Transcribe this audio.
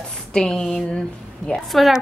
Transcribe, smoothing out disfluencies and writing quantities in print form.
Stain, yeah. That's what our